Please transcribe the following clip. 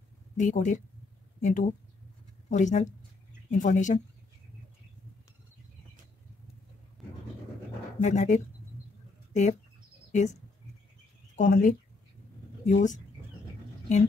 Decoded into original information. Magnetic tape is commonly used in.